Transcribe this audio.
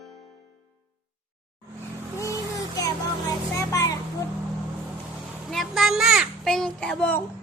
นี่คือแกะบองและแซ่บใบหลักพุทธ แนบด้านหน้าเป็นแกะบอง